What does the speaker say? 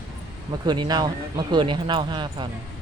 เมื่อคืนนี้เน่า เมื่อคืนนี้เน่า 5,000